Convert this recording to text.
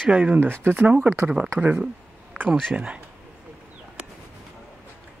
がいるんです。別の方から撮れば撮れるかもしれない。